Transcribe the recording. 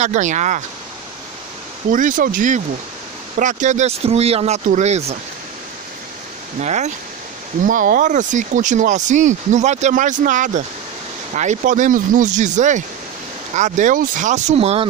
A ganhar. Por isso eu digo, para que destruir a natureza? Né? Uma hora, se continuar assim, não vai ter mais nada. Aí podemos nos dizer, adeus raça humana.